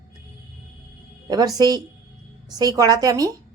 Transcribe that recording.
এবার সেই কড়াতে আমি